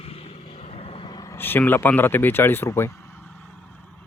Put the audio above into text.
शिमला 15 ते 42 रुपये.